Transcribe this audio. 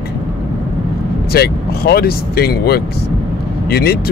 It's like how this thing works. You need to.